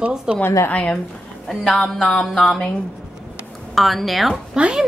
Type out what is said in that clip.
The one that I am nom nom nomming on now. Why am